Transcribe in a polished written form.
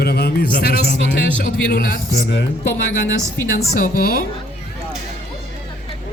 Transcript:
Brawami Starostwo też od wielu lat pomaga nas finansowo.